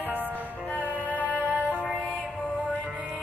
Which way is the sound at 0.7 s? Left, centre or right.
Left.